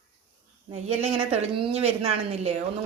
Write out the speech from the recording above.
നെയ്യെല്ലാം ഇങ്ങനെ തെളിഞ്ഞ് വരുന്നതാണെന്നില്ലേ, ഒന്നും.